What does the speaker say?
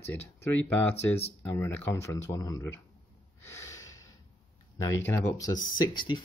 Three parties and we're in a conference 100. Now you can have up to 64.